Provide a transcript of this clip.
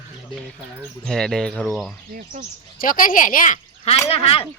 હેડે ખરું હવે. ચોક્કસ છે લ્યા, હાલ ના હાલ.